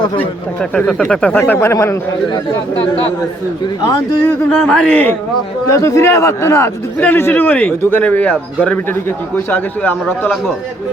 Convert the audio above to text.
থাক থাক থাক থাক থাক থাক, মানে মানে। এখন যদি তোমরা মারি তো ফিরে পারতো না, যদি পিটানি শুরু করি। ওই দোকানে ঘরের ভিতরে ঢুকে কি কইছো আগে? আমার রক্ত লাগবো।